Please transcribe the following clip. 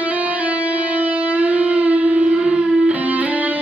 (no speech)